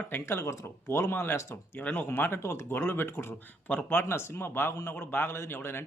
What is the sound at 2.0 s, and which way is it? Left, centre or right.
Speech, left.